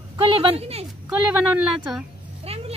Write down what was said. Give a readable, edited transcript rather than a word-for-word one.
कसले बनाउनु लाग्छ?